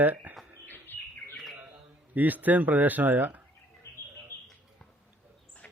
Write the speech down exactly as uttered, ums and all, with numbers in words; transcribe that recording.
Eastern പ്രദേശമായ.